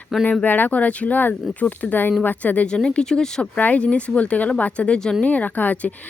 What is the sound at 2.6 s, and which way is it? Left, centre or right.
Speech, centre.